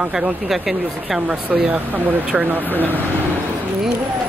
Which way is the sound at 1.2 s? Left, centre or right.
Right.